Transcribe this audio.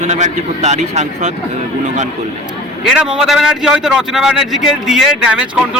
রচনা ব্যানার্জি তারই সাংসদ গুণগান করলেন। এটা মমতা ব্যানার্জি হয়তো রচনা ব্যানার্জিকে দিয়ে ড্যামেজ কন্ট্রোল।